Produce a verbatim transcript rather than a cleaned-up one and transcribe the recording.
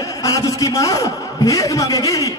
आज उसकी माँ भीख मांगेगी।